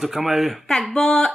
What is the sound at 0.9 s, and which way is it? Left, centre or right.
Speech, centre.